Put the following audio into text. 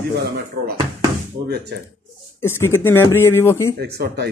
वाला मोटोरोला, वो भी अच्छा है। इसकी कितनी मेमोरी है वीवो की? 128।